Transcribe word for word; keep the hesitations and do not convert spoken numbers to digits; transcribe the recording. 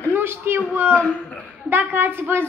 Nu știu uh, dacă ați văzut.